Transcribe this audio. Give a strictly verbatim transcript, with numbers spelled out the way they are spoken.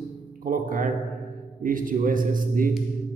Colocar este S S D.